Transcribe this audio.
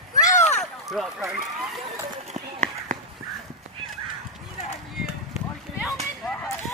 Run!